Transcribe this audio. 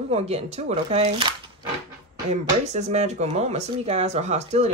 We're going to get into it, okay? Embrace this magical moment. Some of you guys are hostility.